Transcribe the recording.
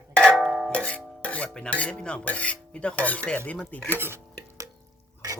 เนี่ยขวดไปน้ำเนี้ยพี่น้องเพื่อนมีแต่ของแซ่บที่มันติดอยู่สิ ของ